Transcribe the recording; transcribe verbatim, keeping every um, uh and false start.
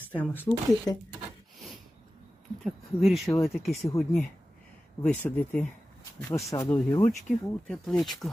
Система, слухайте. Так, вирішила таки сьогодні висадити розсаду огірочків у тепличку.